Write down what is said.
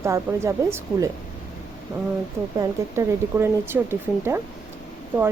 তারপরে যাবে স্কুলে। তো প্যানকেকটা রেডি করে নিচ্ছি ওর টিফিনটা। তো।